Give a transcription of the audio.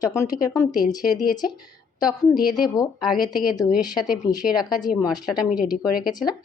যখন ঠিক এরকম তেল ছেড়ে দিয়েছে তখন দিয়ে দেব আগে থেকে দইয়ের সাথে মিশিয়ে রাখা যে মশলাটা আমি রেডি করে রেখেছিলাম।